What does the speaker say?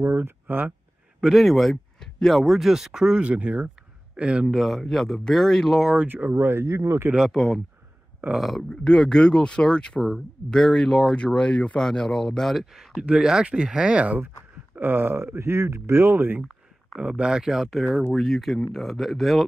Words, huh? But anyway, yeah, we're just cruising here. And yeah, the Very Large Array. You can look it up on, do a Google search for Very Large Array. You'll find out all about it. They actually have a huge building back out there where you can,